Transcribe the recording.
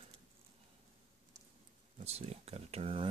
Let's see, got to turn it around.